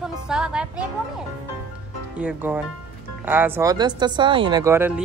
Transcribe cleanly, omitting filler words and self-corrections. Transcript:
No sol, agora pregou mesmo. E agora? As rodas tá saindo, agora ali.